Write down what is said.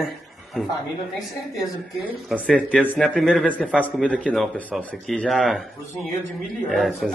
A família eu tenho certeza, porque... Com certeza, isso não é a primeira vez que eu faço comida aqui não, pessoal. Isso aqui já... Cozinheiro de mil anos.